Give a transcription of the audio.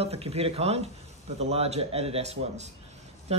Not the computer kind, but the larger Adidas ones. Don't